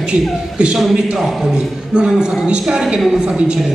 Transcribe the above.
Che sono metropoli, non hanno fatto discariche, non hanno fatto inceneritori.